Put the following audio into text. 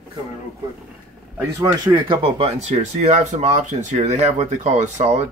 Come in real quick. I just want to show you a couple of buttons here. So you have some options here. They have what they call a solid